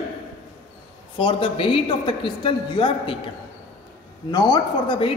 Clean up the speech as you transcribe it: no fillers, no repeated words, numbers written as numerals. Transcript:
For the weight of the crystal you have taken, not for the weight.